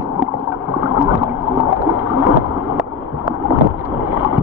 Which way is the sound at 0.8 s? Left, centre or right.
Centre.